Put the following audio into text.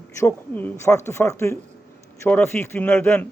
Çok farklı farklı coğrafi iklimlerden.